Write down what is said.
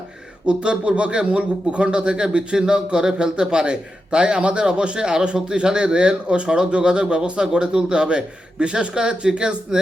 উত্তর পূর্বকে মূল ভূখণ্ড থেকে বিচ্ছিন্ন করে ফেলতে পারে। তাই আমাদের অবশ্যই আরও শক্তিশালী রেল ও সড়ক যোগাযোগ ব্যবস্থা গড়ে তুলতে হবে। বিশেষ করে চিকেনস।